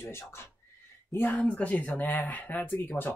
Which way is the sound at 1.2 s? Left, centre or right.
Left.